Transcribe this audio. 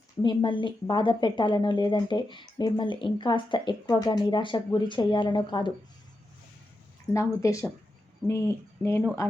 మిమ్మల్ని బాధ పెట్టాలనో లేదంటే మిమ్మల్ని ఇంకాస్త ఎక్కువగా నిరాశకు గురి చేయాలనో కాదు నా ఉద్దేశం. నేను.